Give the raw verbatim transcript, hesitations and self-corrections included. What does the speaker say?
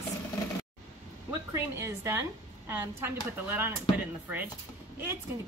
Whipped cream is done. Um, time to put the lid on it and put it in the fridge. It's gonna be